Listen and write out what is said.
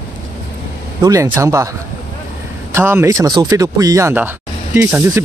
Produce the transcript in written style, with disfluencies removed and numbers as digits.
有两层吧，它每层的收费都不一样的。第一层就是。